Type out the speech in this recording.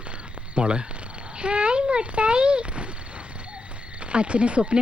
മോളെ. ഹായ് മുട്ടായി. അച്ഛനെ സ്വപ്നം.